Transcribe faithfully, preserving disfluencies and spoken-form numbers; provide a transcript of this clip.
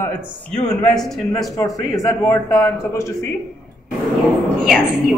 It's you invest, invest for free. Is that what I'm supposed to see? Yes, you.